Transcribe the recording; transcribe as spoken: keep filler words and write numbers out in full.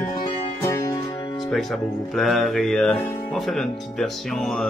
J'espère que ça va vous plaire et euh, on va faire une petite version. Euh,